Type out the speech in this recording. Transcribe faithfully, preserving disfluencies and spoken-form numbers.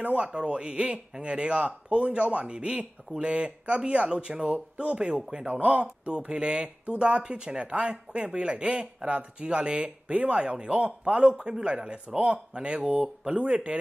တော့ကတော်တော်အေးအေးငငယ်တည်းကဘုန်းကျောင်းမှာနေပြီးအခုလဲကပ္ပိယလှုပ်ချင်လို့သူ့အဖေကိုခွင့်တောင်းတော့သူ့အဖေလည်းသူ့သားဖြစ်ချင်တဲ့အတိုင်းခွင့်ပေးလိုက်တယ်။အဲ့ဒါတကြီးကလည်းဘေးမှာရောက်နေတော့ဘာလို့ခွင့်ပြုလိုက်တာလဲဆိုတော့ငနဲကိုဘလူးတွေတဲ။